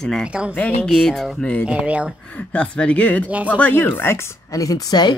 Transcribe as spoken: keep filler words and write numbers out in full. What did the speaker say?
In a I don't think very good so, mood. Ariel. That's very good. What Yes, it about you, is. Rex? Anything to say?